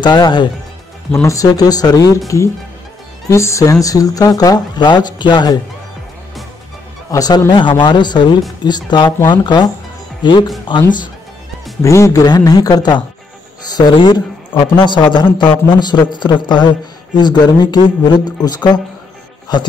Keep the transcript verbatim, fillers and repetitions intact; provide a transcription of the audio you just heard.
बिताया है। मनुष्य के शरीर की इस सहनशीलता का राज क्या है? असल में हमारे शरीर इस तापमान का एक अंश भी ग्रहण नहीं करता। शरीर अपना साधारण तापमान सुरक्षित रखता है। इस गर्मी के विरुद्ध उसका।